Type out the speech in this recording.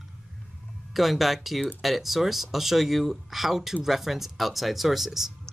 Going back to edit source, I'll show you how to reference outside sources.